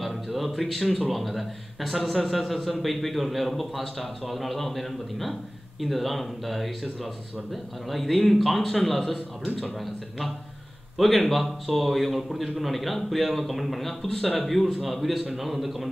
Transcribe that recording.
ஆரம்பிச்சது. அதாவது ஃப்ரிக்ஷன் சொல்லுவாங்க அதை. நான் sir sir sir sir sir போயிட்டு போயிட்டு வரும் இல்லையா ரொம்ப ஃபாஸ்ட்டாக. ஸோ அதனால தான் வந்து என்னென்னு பார்த்தீங்கன்னா இந்த இதெல்லாம் இந்த ஹிஸ்டரிசிஸ் லாசஸ் வருது. அதனால இதையும் கான்ஸ்டன்ட் லாசஸ் அப்படின்னு சொல்கிறாங்க. சரிங்களா? ஓகே நண்பா. ஸோ இது உங்களுக்கு புரிஞ்சிருக்குன்னு நினைக்கிறேன். புரியாதவங்க கமெண்ட் பண்ணுங்கள். புதுசாக வீடியோஸ் வேணாலும் வந்து கமெண்ட்.